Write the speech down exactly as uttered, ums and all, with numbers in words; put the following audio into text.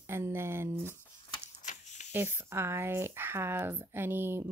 And then if I have any